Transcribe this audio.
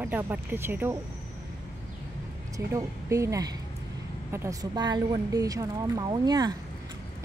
Bắt đầu bật cái chế độ pin này, bật ở số 3 luôn đi cho nó máu nha.